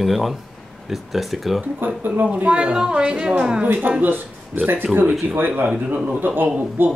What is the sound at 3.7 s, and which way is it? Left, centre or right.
A woman's voice, right.